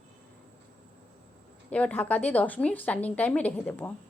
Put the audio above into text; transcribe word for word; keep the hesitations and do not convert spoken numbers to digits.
এবার ঢাকা দিয়ে দশ মিনিট স্ট্যান্ডিং টাইমে রেখে দেবো।